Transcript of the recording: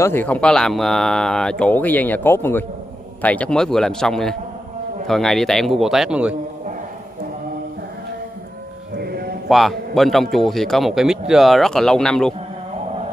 Thì không có làm chỗ cái gian nhà cốt mọi người. Thầy chắc mới vừa làm xong nè. Thời ngày Địa Tạng Vua Bồ Tát mọi người. Wow, bên trong chùa thì có một cái mít rất là lâu năm luôn.